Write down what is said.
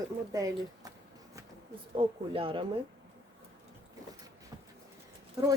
Моделі з окулярами.